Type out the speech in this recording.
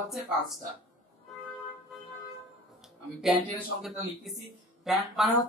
হচ্ছে 5টা। আমি প্যান্টেনের সংকেতটা লিখতেছি। প্যান্ট মানে।